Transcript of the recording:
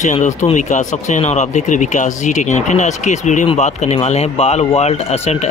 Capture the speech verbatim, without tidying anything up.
दोस्तों, विकास सक्सेना और आप देख रहे हैं विकास जी टेक। फ्रेंड, आज की इस वीडियो में बात करने वाले हैं बाल वर्ल्ड असेंट।